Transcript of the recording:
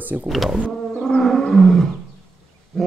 5 graus.